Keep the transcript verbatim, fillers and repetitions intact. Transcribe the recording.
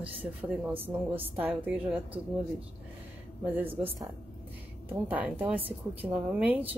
Eu falei, nossa, se não gostar, eu vou ter que jogar tudo no lixo. Mas eles gostaram. Então tá, então esse cookie novamente.